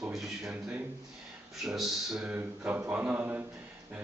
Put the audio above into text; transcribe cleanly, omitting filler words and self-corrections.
Spowiedzi Świętej przez kapłana, ale